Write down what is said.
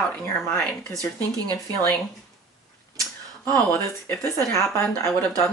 In your mind, because you're thinking and feeling, oh, well, if this had happened, I would have done